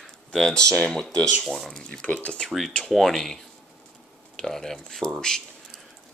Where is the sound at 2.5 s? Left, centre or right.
Centre.